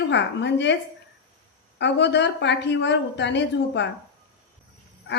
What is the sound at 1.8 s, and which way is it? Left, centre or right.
A woman's voice, left.